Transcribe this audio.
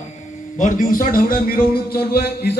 भर दिवसा ढवळ्या मिरवणूक चालू आहे.